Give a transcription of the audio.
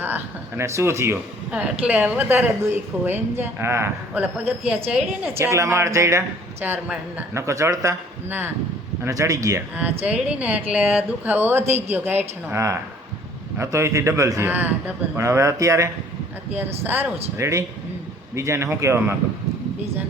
અને શું થયું? એટલે વધારે દુખ્યું એમ જા. ઓલા પગથિયા ચડી ને ચાર કેટલા માળ ચડ્યા? 4 માળના. નકો ચડતા? ના. અને ચડી ગયા? હા, ચડી ને એટલે દુખાવો વધી ગયો ગાંઠનો. હા, હતો એથી ડબલ થયો. હા, ડબલ. પણ હવે અત્યારે? અત્યારે સારું છે. રેડી? હમ. બીજાને શું કહેવા માંગો? બીજાને.